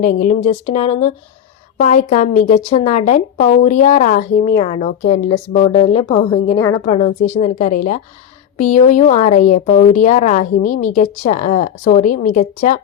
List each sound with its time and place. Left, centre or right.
0.0 s a woman's voice: left